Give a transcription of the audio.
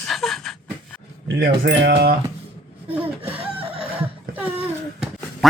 이리 오세요.